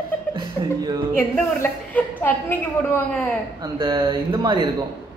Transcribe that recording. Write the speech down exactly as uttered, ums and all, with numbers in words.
ஐயோ, எந்த ஊர்ல சட்னிக்கு போடுவாங்க? அந்த இந்த மாதிரி இருக்கும்.